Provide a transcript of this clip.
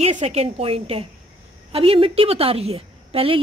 ये second point है। अब ये मिट्टी बता रही है, पहले।